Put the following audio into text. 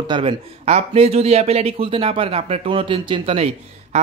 পারবেন। আপনি যদি অ্যাপেল আইডি খুলতে না পারেন, আপনার কোনো চিন্তা নেই।